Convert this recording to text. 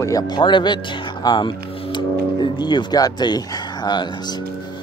A part of it. You've got the